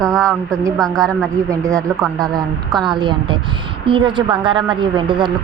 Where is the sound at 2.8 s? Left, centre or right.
Centre.